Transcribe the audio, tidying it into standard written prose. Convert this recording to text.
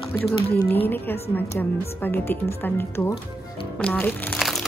Aku juga beli ini kayak semacam spaghetti instan gitu. Menarik.